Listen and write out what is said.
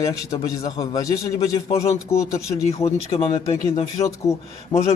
Jak się to będzie zachowywać. Jeżeli będzie w porządku, to czyli chłodniczkę mamy pękniętą w środku. Możemy